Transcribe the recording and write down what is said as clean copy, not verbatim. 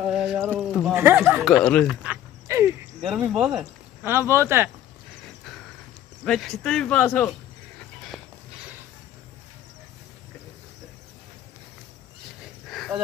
यार वो कर। गर्मी बहुत है। हाँ बहुत है। मैं छिते भी पास हो।